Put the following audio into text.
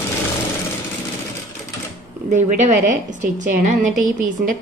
ഇത് ഇവിടെ വരെ സ്റ്റിച്ച് ചെയ്യണം. എന്നിട്ട് ഈ പീസിന്റെ